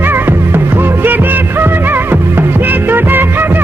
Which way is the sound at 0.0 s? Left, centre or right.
Right.